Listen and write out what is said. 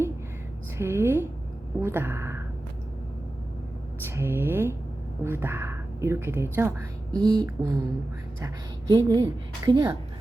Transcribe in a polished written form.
세우다, 재우다 이렇게 되죠. 이우. 자, 얘는 그냥